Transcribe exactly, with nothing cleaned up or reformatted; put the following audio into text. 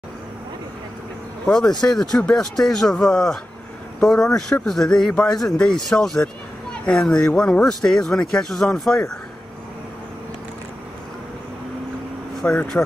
Well, they say the two best days of uh, boat ownership is the day he buys it and the day he sells it. And the one worst day is when it catches on fire. Fire truck.